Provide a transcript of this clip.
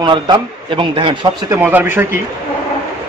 ওনার দাম। এবং দেখেন সবচেয়ে মজার বিষয় কি,